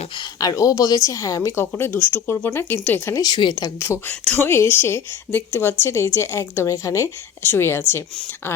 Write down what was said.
আর ও বলেছে হ্যাঁ আমি কখনোই দুষ্টু করব না, কিন্তু এখানে শুয়ে থাকবো। তো এসে দেখতে পাচ্ছেন এই যে একদম এখানে শুয়ে আছে। আর